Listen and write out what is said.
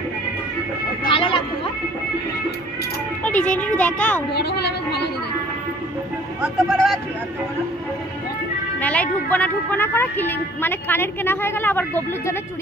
ভালো লাগতো। ও ডিজাইনটা একটু দেখাও। বড় হলে বেশ ভালো হতো। অত বড় আছে, অত বড়। মেলায় ঢুকবো না ঢুকবো না করে মানে কানের কেনা হয়ে গেল, আবার গবলুর জন্য চুড়ি।